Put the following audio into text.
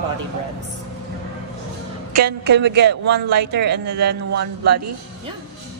Bloody breads. Can we get one lighter and then one bloody? Yeah.